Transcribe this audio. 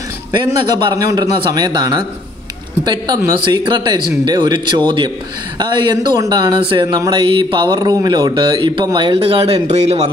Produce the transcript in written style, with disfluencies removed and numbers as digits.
എന്നൊക്കെ പറഞ്ഞുകൊണ്ടിരുന്ന സമയത്താണ് പെട്ടെന്ന് സീക്രട്ട് ഏജന്റിന്റെ ഒരു ചോദ്യം, എന്തുകൊണ്ടാണ് നമ്മുടെ ഈ പവർ റൂമിലോട്ട് ഇപ്പം വൈൽഡ് കാർഡ് എൻട്രിയിൽ വന്ന